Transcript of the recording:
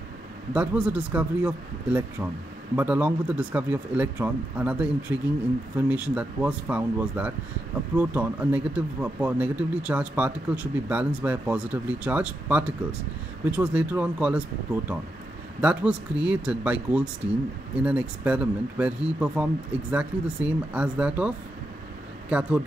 That was the discovery of electron. But along with the discovery of electron, another intriguing information that was found was that a proton, a negatively charged particle, should be balanced by a positively charged particles, which was later on called as proton. That was created by Goldstein in an experiment where he performed exactly the same as that of cathode.